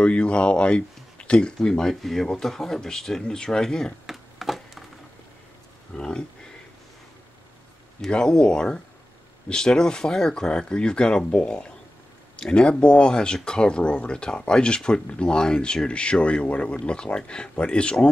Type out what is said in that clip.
You how I think we might be able to harvest it, and it's right here. All right. You got water. Instead of a firecracker, you've got a ball. And that ball has a cover over the top. I just put lines here to show you what it would look like. But it's